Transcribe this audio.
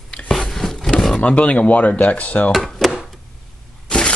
I'm building a water deck, so.